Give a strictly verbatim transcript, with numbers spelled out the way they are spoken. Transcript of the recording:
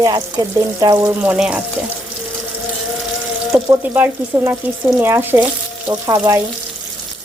আজকের দিনটা ওর মনে আছে। তো প্রতিবার কিছু না কিছু নিয়ে আসে, তো খাবাই।